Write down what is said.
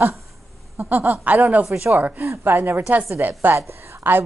I don't know for sure, but I never tested it. But I